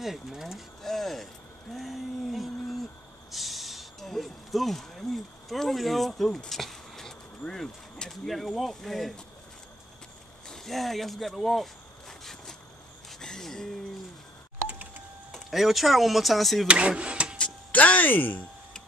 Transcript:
Heck, man. Yeah. Dang. We through. Man, we through, yo. Through. For real. Yes, we got to walk, man. Yeah, yes, we got to walk. Hey, yo, try it one more time, see if it works. Dang.